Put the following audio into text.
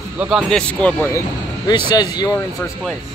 Look on this scoreboard. It says you're in first place.